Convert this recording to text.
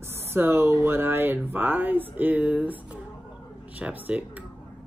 So what I advise is chapstick.